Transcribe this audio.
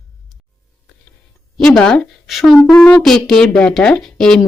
এবার সম্পূর্ণ কেকের ব্যাটার এই